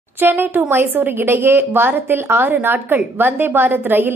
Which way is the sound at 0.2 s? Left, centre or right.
Right.